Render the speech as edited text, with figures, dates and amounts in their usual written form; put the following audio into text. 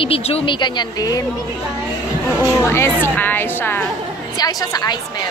Baby Jew, may ganyan din. Oo, eh si Aisha. Si Aisha sa ice meron.